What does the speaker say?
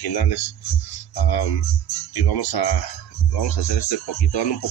Originales. Y vamos a hacer este poquito, ando un poco.